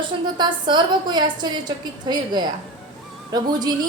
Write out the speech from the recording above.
દર્શન થતાં સર્વ કોઈ આશ્ચર્યચકિત થઈ ગયા. પ્રભુજીની.